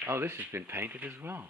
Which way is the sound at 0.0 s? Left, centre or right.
Right.